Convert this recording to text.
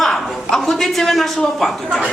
Бабо, а куди це ви нашу лопату тягнете?